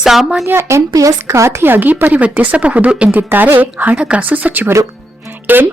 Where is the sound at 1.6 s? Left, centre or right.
Right.